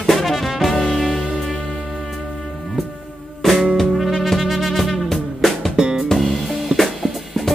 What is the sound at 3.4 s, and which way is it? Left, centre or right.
Music, centre.